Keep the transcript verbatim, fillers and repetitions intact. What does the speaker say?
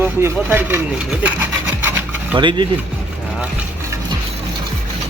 બાપુએ પથારી કરી નાખી. ભરી દીધી ને? હા.